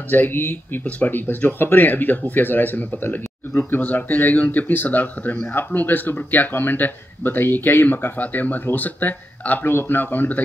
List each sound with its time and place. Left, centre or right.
0.1 s speech: left
0.8 s speech: left